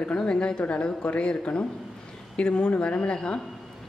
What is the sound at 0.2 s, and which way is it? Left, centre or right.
Speech, left.